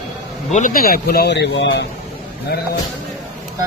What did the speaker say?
बोलत नाही काय फुलावर आहे बा.